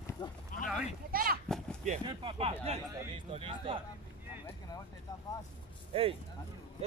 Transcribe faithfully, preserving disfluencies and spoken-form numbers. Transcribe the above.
Bien. Listo, listo, listo. Ey.